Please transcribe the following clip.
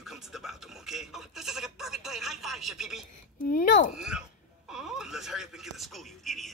Come to the bathroom, okay? Oh, this is like a perfect plan. High five, Chef Pee Pee. No. No. Let's hurry up and get to school, you idiot.